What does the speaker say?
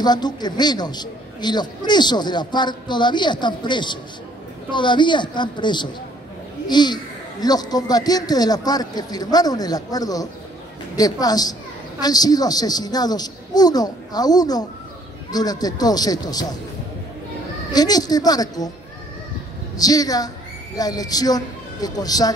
Iván Duque menos. Y los presos de la FARC todavía están presos, todavía están presos. Y los combatientes de la FARC que firmaron el acuerdo de paz han sido asesinados uno a uno durante todos estos años. En este marco llega la elección que consagra.